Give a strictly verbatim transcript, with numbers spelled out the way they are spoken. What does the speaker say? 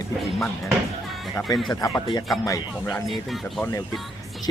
พิธีหมั้นนะนะครับเป็นสถาปัตยกรรมใหม่ของร้านนี้ซึ่งสะท้อนแนวคิด